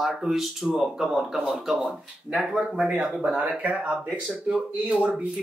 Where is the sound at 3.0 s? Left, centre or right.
Centre.